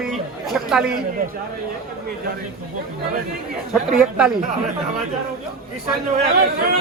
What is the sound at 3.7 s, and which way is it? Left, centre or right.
Speech, centre.